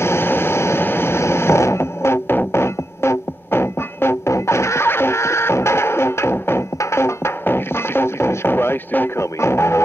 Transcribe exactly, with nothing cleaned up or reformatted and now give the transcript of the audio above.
Jesus Christ is coming.